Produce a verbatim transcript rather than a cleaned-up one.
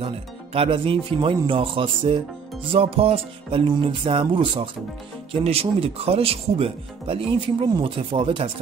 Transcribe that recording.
قبل از این فیلم های ناخواسته، زاپاس و لونه زنبور رو ساخته بود که نشون می‌ده کارش خوبه، ولی این فیلم رو متفاوت از.